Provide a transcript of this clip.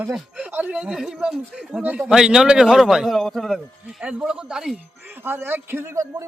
আরে এই যে ইমরান। ভাই, ইঞ্জাম লেগে ধরো ভাই। অবস্থাটা দেখো। এক বড় করে দাড়ি আর এক খেজুর গাছ।